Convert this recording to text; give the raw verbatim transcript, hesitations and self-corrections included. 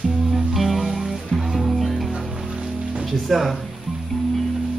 Ci sta?